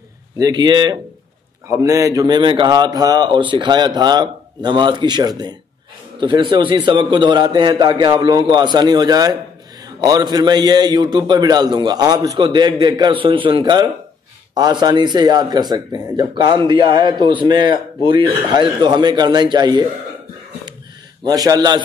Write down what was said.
देखिए, हमने जुमे में कहा था और सिखाया था नमाज की शर्तें, तो फिर से उसी सबक को दोहराते हैं ताकि आप लोगों को आसानी हो जाए। और फिर मैं ये यूट्यूब पर भी डाल दूंगा, आप इसको देख देख कर सुन सुन कर आसानी से याद कर सकते हैं। जब काम दिया है तो उसमें पूरी हेल्प तो हमें करना ही चाहिए। माशाअल्लाह।